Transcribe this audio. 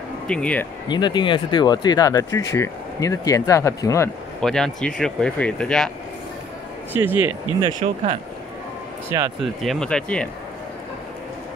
订阅，您的订阅是对我最大的支持，您的点赞和评论，我将及时回复给大家。谢谢您的收看，下次节目再见。